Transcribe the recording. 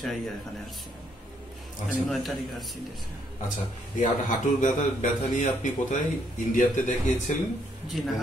এখানে আসছি। আমি 9 তারিখ আসছি দেশে। আচ্ছা, এই হাঁটুর ব্যথা নিয়ে আপনি কোথায় ইন্ডিয়াতে দেখিয়েছিলেন? জি না।